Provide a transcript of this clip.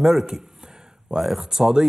الأمريكي. واقتصاديا.